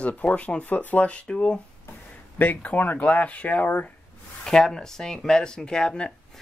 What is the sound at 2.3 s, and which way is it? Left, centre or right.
Speech, left.